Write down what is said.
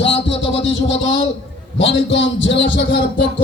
জাতীয়তাবাদী যুবদল মানিকগঞ্জ জেলা শাখার পক্ষ।